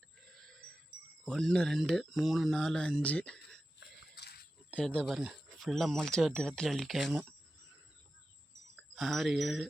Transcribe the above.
1 2 3 4 5 தெரியுதா பாருங்கள். ஃபுல்லாக முளைச்சி வருது வெத்தலை வள்ளி கிழங்கும். 6 7.